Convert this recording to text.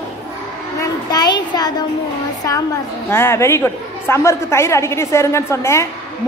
Ma'am, தயிர் சாதமும் sambar. Very good. சம்மருக்கு தயிர் அடிக்கடி சேருங்கன்னு சொன்னேன்.